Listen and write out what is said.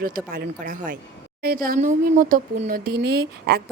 ব্রত পালন করা হয়। তাই রামনবমীর মতো পূর্ণ দিনে।